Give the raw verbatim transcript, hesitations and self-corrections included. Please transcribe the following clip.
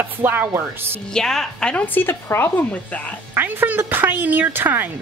Flowers. Yeah, I don't see the problem with that. I'm from the pioneer time.